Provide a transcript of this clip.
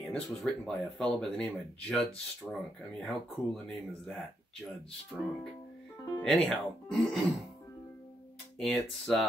And this was written by a fellow by the name of Judd Strunk. I mean, how cool a name is that? Judd Strunk. Anyhow, it's